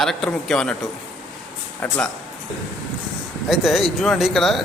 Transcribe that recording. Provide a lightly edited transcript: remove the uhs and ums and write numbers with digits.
Character ముఖ్యం అన్నట్టు అట్లా. అయితే ఇది చూడండి, ఇక్కడ.